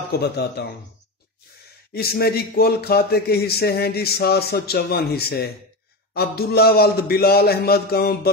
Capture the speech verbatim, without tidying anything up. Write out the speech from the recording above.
आपको बताता हूँ। इसमें जी कुल खाते के हिस्से हैं जी सात सौ चौवन हिस्से। अब्दुल्ला वल्द बिलाल अहमद का।